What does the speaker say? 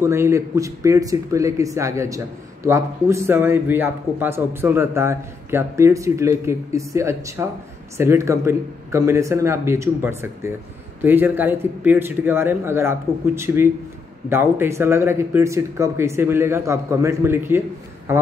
नहीं ले, कुछ पेड सीट पे लेके इससे आगे अच्छा, तो आप उस समय भी आपको पास ऑप्शन रहता है कि आप पेड सीट लेके इससे अच्छा सब्जेक्ट कॉम्बिनेशन में आप BHU में पढ़ सकते हैं। तो यही जानकारी थी पेड सीट के बारे में। अगर आपको कुछ भी डाउट ऐसा लग रहा है कि पेड सीट कब कैसे मिलेगा तो आप कमेंट में लिखिए, हम।